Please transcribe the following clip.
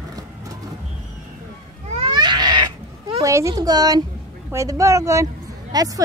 Where is it gone? Where the ball gone? That's for.